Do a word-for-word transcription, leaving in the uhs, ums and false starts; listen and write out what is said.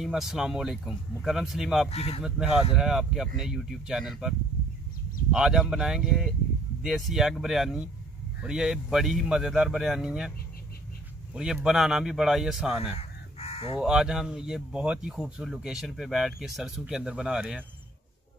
अस्सलाम वालेकुम। मुकर्रम सलीम आपकी खिदमत में हाज़िर है आपके अपने यूट्यूब चैनल पर। आज हम बनाएंगे देसी एग बिरयानी और ये बड़ी ही मज़ेदार बिरयानी है और ये बनाना भी बड़ा ही आसान है। तो आज हम ये बहुत ही खूबसूरत लोकेशन पे बैठ के सरसों के अंदर बना रहे हैं।